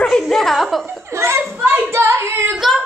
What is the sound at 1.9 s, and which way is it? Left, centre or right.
Singing, right.